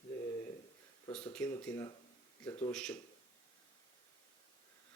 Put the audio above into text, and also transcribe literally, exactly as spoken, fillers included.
Е, Просто кинути на, для того, щоб.